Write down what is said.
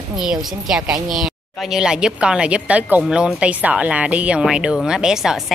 Nhiều xin chào cả nhà. Coi như là giúp con là giúp tới cùng luôn. Ti sợ là đi ra ngoài đường á, bé sợ xe.